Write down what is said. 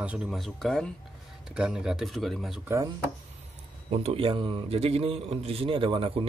Langsung dimasukkan, tegangan negatif juga dimasukkan. Untuk yang jadi gini, untuk di sini ada warna kuning.